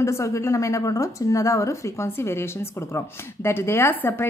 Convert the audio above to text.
சர்க்யூட்டில் நம்ம என்ன பண்ணுறோம்? சின்னதாக ஒரு ஃப்ரீக்வன்சி வேரியேஷன்ஸ் கொடுக்குறோம். That they are separate.